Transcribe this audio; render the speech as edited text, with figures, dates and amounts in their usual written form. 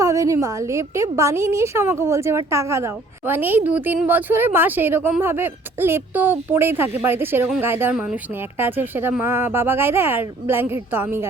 ভাবেনি মা, লেপ টেপ বানিয়ে নিয়ে এসে আমাকে বলছে এবার টাকা দাও। মানে এই 2-3 বছরে মা সেইরকমভাবে লেপ তো পড়েই থাকে বাড়িতে, সেরকম গায়ে দেওয়ার মানুষ নেই। একটা আছে সেটা মা বাবা গায়ে দেয়, আর ব্ল্যাঙ্কেট তো আমি গায়ে।